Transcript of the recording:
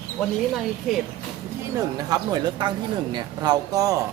วันนี้ในเขตที่1นะครับหน่วยเลือกตั้งที่1เนี่ยเราก็